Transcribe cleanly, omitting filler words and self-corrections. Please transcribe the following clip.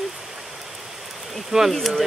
He's